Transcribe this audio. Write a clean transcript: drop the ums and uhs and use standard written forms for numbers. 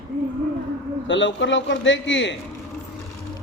तर लवकर लवकर दे की.